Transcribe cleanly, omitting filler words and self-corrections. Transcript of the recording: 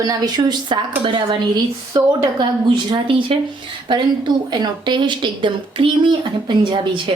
બનાવીશું. શાક બનાવવાની રીત 100% ગુજરાતી છે, પરંતુ એનો ટેસ્ટ એકદમ ક્રીમી અને પંજાબી છે.